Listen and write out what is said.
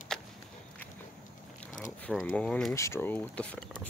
Out for a morning stroll with the